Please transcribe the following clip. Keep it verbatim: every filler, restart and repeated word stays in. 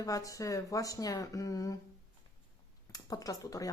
Właśnie mm, podczas tutorialu.